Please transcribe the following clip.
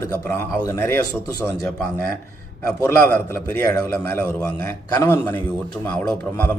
அதுக்கப்புறம் அவங்க நிறைய சொத்து சுகம் சேர்ப்பாங்க. பொருளாதாரத்தில் பெரிய அளவில் மேலே வருவாங்க. கணவன் மனைவி ஒற்றுமை அவ்வளோ பிரமாதமாக.